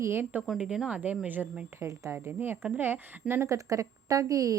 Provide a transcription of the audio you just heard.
ಏನು ತೊಗೊಂಡಿದ್ದೀನೋ ಅದೇ ಮೆಷರ್ಮೆಂಟ್ ಹೇಳ್ತಾ ಇದ್ದೀನಿ, ಯಾಕಂದರೆ ನನಗದು ಕರೆಕ್ಟಾಗಿ.